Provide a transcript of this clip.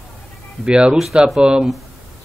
بیا وروسته په.